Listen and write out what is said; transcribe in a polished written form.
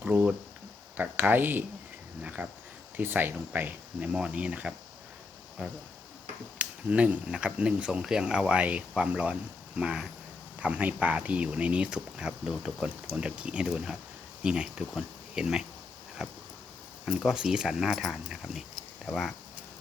กรูดตะไคร้นะครับ ที่ใส่ลงไปในหม้อนี้นะครับ ก็ นึ่งนะครับนึ่งทรงเครื่องเอาไอความร้อนมาทำให้ปลาที่อยู่ในนี้สุกนะครับ ดูทุกคนผมจะขีให้ดูนะครับนี่ไงทุกคนเห็นไหมนะครับ มันก็สีสันน่าทานนะครับนี่แต่ว่า